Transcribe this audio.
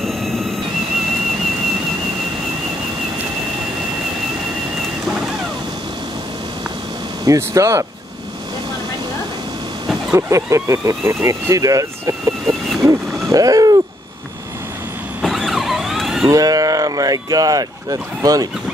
You stopped. She does. Oh. Oh my gosh, that's funny.